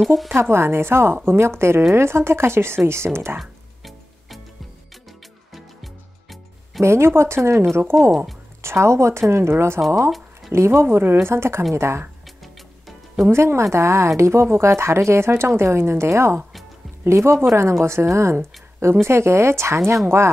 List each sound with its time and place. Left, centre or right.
0.0 s speech: centre
0.3 s a woman's voice: right
3.3 s music: centre
6.8 s a woman's voice: right
10.0 s a sound: centre
10.5 s a woman's voice: right
12.8 s music: centre
13.3 s a woman's voice: right